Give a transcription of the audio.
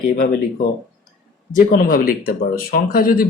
এইভাবে লিখো, যে কোনোভাবে লিখতে পারো। সংখ্যা যদি